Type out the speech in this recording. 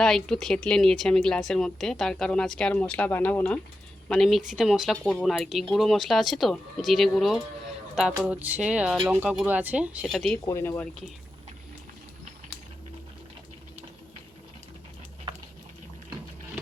একটু থেতলে নিয়েছি আমি গ্লাসের মধ্যে, তার কারণ আজকে আর মশলা বানাবো না, মানে মিক্সিতে মশলা করবো না আর কি। গুঁড়ো মশলা আছে তো, জিরে গুঁড়ো, তারপর হচ্ছে লঙ্কা গুঁড়ো আছে, সেটা দিয়ে করে নেবো আর কি।